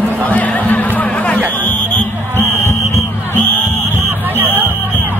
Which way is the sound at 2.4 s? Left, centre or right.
Left.